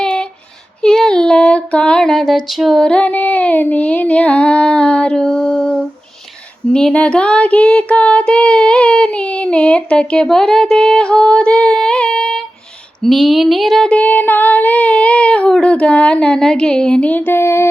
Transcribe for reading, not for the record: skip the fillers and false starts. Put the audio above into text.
ಎಲ್ಲ ಕಾಣದ ಚೋರನೇ ನೀನ್ಯಾರು? ನಿನಗಾಗಿ ಕಾದೆ, ನೀನೇತಕ್ಕೆ ಬರದೆ ಹೋದೆ? ನೀನಿರದೆ ನಾಳೆ ಹುಡುಗ ನನಗೇನಿದೆ?